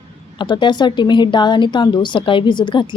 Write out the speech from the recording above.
आता त्यासाठी मी हे डाळ आणि तांदूळ सकाळी भिजत घातले.